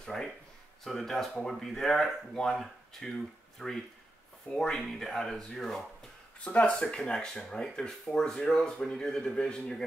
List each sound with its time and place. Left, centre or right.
0.0 s speech: centre
6.4 s speech: left
6.8 s speech: centre